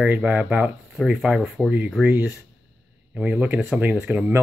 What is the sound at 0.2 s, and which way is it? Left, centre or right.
Speech, centre.